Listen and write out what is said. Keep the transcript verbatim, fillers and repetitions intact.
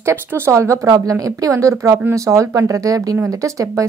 Steps to solve a problem, எப்படி வந்து ஒரு ப்ராப்ளம் சால்வ் பண்ணுறது அப்படின்னு வந்துட்டு ஸ்டெப் பை.